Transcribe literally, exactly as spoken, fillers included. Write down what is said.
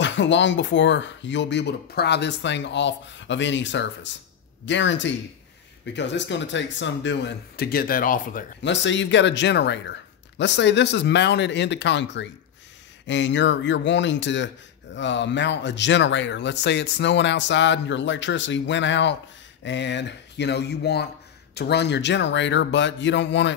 Long before you'll be able to pry this thing off of any surface. Guaranteed, because it's gonna take some doing to get that off of there. Let's say you've got a generator. Let's say this is mounted into concrete and you're, you're wanting to uh, mount a generator. Let's say it's snowing outside and your electricity went out and you know you want to run your generator, but you don't want